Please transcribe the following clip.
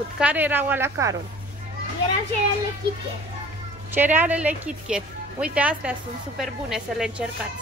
Care erau alea, Carol? Erau cerealele Kit Kat. Cerealele Kit Kat. Uite, astea sunt super bune, să le încercați.